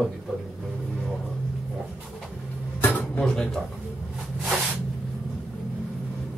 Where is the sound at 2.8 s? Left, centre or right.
Left.